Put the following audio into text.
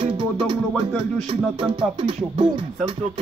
She go down low, I tell you she not on papi show. Boom. Some talking.